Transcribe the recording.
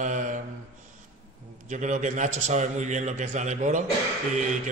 Yo creo que Nacho sabe muy bien lo que es la LEB Oro y que